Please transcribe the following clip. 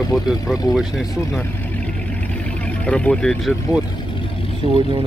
Работает прогулочное судно, работает джетбот. Сегодня у